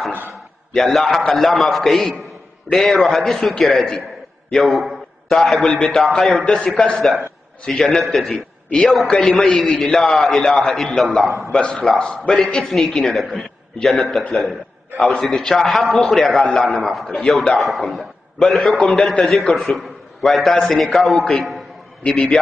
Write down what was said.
نه. د الله حق الله معاف کوي. ډېرو حدیثو کې راځي، یو صاحب البطاقه یو داسې کس ده چې جنت ته ځي، یو کلمه یې ویلي لا اله الا الله، بس خلاص، بلې هېڅ نیکي نه ده کړې، جنت ته تللی ده. او چې د چا حق وخوري هغه الله نه معاف کوي. یو دا حکم ده. بل حکم دلته ذکر سو، وایي تاسې نکاح وکړئ د.